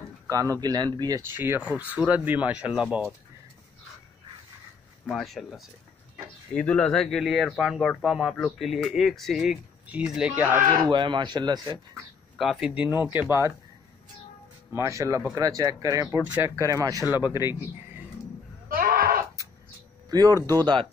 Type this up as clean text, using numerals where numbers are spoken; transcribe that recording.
कानों की लेंथ भी अच्छी है, खूबसूरत भी माशाल्लाह बहुत माशाल्लाह से। ईद उल अज़हा के लिए इरफान गोट फार्म आप लोग के लिए एक से एक चीज़ लेके हाजिर हुआ है माशाल्लाह से। काफ़ी दिनों के बाद माशाल्लाह। बकरा चेक करें, पुट चेक करें माशाल्लाह बकरे की, प्योर दो दांत।